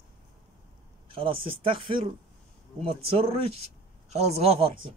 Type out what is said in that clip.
خلاص استغفر وما تصرش، خلاص غفر.